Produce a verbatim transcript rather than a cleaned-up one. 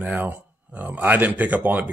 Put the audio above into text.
Now. Um, I didn't pick up on it.